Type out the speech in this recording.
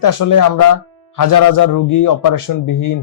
আসলে আমরা হাজার হাজার রোগী অপারেশন বিহীন।